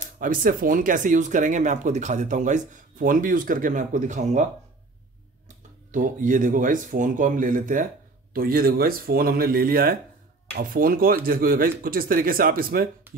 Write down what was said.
अब इससे फ़ोन कैसे यूज़ करेंगे मैं आपको दिखा देता हूँ गाइस, फ़ोन भी यूज़ करके मैं आपको दिखाऊंगा। तो ये देखो गाइस, फ़ोन को हम ले लेते हैं। तो ये देखो गाइस, फ़ोन हमने ले लिया है। अब फ़ोन को देखो गाइस, कुछ इस तरीके से आप इसमें।